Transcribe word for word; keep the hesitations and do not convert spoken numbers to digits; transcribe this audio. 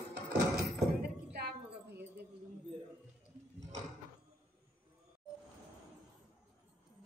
अंदर किताब होगा भैया, देख लीजिए।